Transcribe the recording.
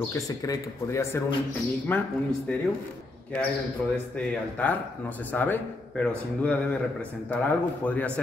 Lo que se cree que podría ser un enigma, un misterio que hay dentro de este altar, no se sabe, pero sin duda debe representar algo. Podría ser.